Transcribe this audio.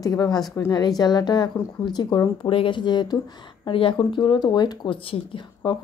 দিকে আবার ভাঁজ করি না। আর এই জানলাটা এখন খুলছি, গরম পড়ে গেছে যেহেতু। আর এখন কী বলবো তো, ওয়েট করছি কখন।